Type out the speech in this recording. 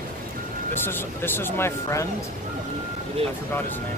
This is my friend. I forgot his name.